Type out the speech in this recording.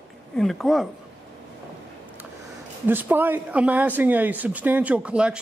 End of quote. Despite amassing a substantial collection